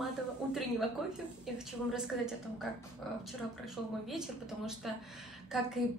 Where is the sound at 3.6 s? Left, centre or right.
Centre.